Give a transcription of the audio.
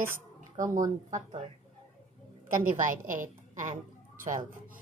Common factor can divide 8 and 12.